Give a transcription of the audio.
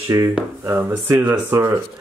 Shoe. As soon as I saw it,